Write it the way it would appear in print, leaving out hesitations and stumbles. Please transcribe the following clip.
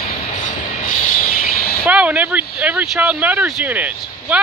Wow, and every Child Matters unit. Wow.